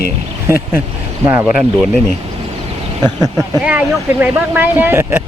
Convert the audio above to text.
มาบ่ท่านโดนได้นี่ แม่ยกขึ้นไปเบิ่งไหมเนี่ย